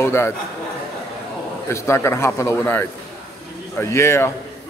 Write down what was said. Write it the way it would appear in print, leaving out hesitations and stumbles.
That it's not going to happen overnight. A year.